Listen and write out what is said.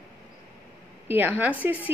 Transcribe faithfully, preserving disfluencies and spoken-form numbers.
यहाँ से सी।